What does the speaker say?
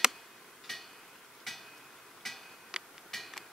(no speech)